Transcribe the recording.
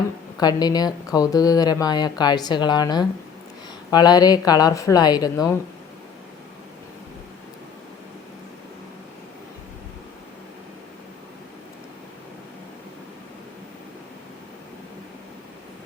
കണ്ണിന് കൗതുകകരമായ കാഴ്ചകളാണ്. വളരെ കളർഫുള്ളായിരുന്നു.